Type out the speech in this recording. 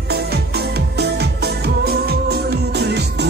Гонит листву.